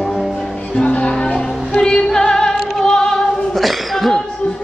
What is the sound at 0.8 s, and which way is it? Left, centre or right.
Music, left.